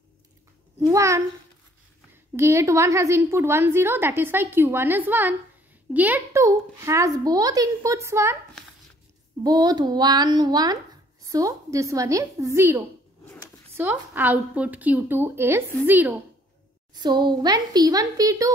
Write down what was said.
1. Gate 1 has input 1 0, that is why Q1 is 1. Gate 2 has both inputs 1, both 1 1, so this one is 0. So output Q2 is 0. So when P1 P2